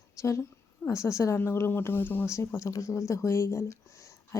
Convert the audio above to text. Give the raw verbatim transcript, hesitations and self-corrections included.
চলো আস্তে আস্তে রান্নাগুলো মোটামুটি তোমার সঙ্গে কথা বলতে বলতে হয়েই গেল। আর।